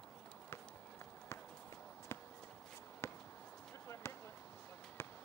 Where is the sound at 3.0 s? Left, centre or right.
Left.